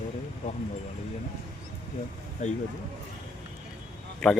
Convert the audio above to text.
ఎవరు? రోహన్ బాబు వాళ్ళు ఈయన అయ్యో.